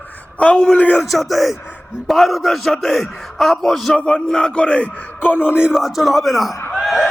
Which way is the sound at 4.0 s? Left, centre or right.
Left.